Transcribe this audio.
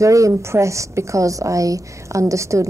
Very impressed because I understood.